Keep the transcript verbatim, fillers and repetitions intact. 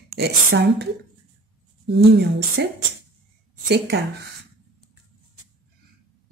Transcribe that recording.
Simple. Numéro sept, c'est car.